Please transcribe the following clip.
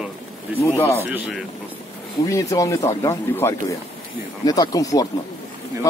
Здесь воздух свежее просто. У Вінниці вам не так, да? І в Харкові? Не так комфортно. Не.